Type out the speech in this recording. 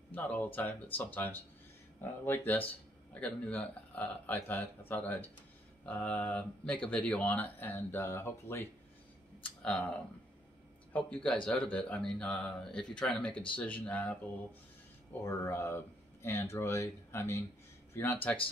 Not all the time, but sometimes. Like this. I got a new iPad. I thought I'd make a video on it and hopefully help you guys out a bit. I mean, if you're trying to make a decision, Apple or Android, I mean, if you're not tech